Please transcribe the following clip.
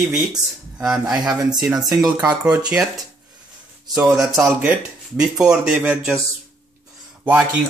Weeks and I haven't seen a single cockroach yet, so that's all good. Before they were just walking